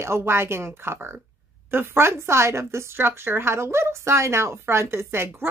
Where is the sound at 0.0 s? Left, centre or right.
Right.